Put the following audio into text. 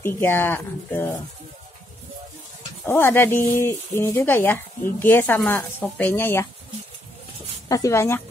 3 tuh. Oh, ada di ini juga ya, IG sama Shopee-nya ya. Kasih banyak.